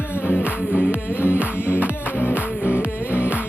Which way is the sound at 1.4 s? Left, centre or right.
Right.